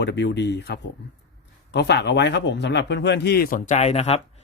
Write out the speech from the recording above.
ครับผม ก็ฝากเอาไว้ครับผมสำหรับเพื่อนๆที่สนใจนะครับ